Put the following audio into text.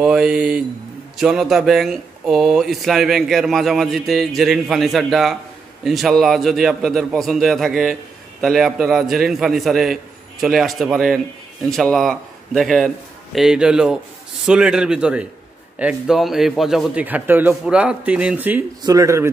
ওই জনতা ব্যাংক ও ইসলামী ব্যাংকের মাঝামাঝিতে জেরিন ফার্নিচারটা। ইনশাল্লাহ যদি আপনাদের পছন্দ হয়ে থাকে তাহলে আপনারা জেরিন ফার্নিচারে চলে আসতে পারেন ইনশাল্লাহ। দেখেন এইটা হলো সুলেটের ভিতরে একদম, এই প্রজাপতি খাটটা হইলো পুরা 3 ইঞ্চি সুলেটের ভিতরে।